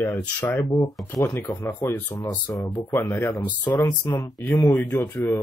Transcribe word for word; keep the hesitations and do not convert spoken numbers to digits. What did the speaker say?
Шайбу. Плотников находится у нас буквально рядом с Соренсеном. Ему идет